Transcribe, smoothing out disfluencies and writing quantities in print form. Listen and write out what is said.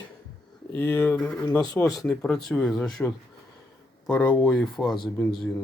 І насос не працює за счет парової фази бензину.